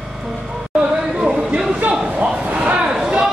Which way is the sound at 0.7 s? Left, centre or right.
Centre.